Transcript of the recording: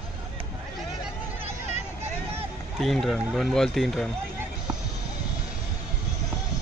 3 run, 2 ball 3 run.